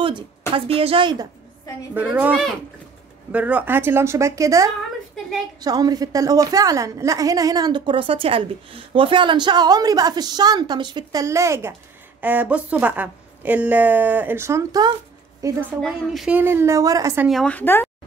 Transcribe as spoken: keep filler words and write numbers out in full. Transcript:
جودي، حسبي يا جايده. بالراحة بالراحة، هاتي ال lunch bag كده. عمري في الثلاجة. شقى عمري في التلاجة. هو فعلا، لا هنا هنا عند الكراسات يا قلبي. هو فعلا شقى عمري بقى في الشنطة مش في التلاجة. آه بصوا بقى ال- الشنطة. إيه ده؟ ثواني، فين الورقة؟ ثانية واحدة.